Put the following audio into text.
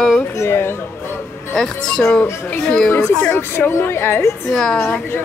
Ja. Echt zo cute. Dit ziet er ook zo mooi uit. Ja.